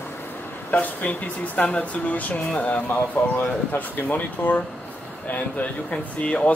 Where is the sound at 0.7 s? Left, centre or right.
Left.